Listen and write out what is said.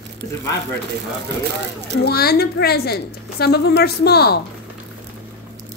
This is my birthday. I feel sorry for One present. Some of them are small.